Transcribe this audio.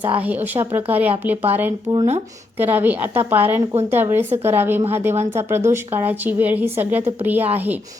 आहे. अशा प्रकारे आपले पारायण पूर्ण करावे. आता पारायण कोणत्या वेळेस करावे? महादेवांचा प्रदोष काळाची वेळ ही सगळ्यात प्रिय आहे.